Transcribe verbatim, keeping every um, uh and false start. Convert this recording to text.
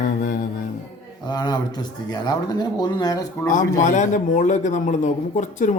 അതെ അതെ. അതാണ് അവിടുത്തെ സ്ഥിതി. അത് അവിടെ നിന്ന് ഇങ്ങനെ പോകുന്നു നേരെ ആ സ്കൂളിൽ. മലേന്റെ മുകളിലേക്ക് നമ്മൾ നോക്കുമ്പോൾ കുറച്ചൊരു.